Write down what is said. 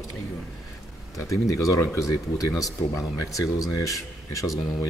Igen. Tehát én mindig az arany középút, én azt próbálom megcélozni, és azt gondolom, hogy